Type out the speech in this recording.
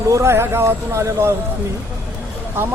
LoRa ह्या गावातून आलेलो आहोत आम्ही.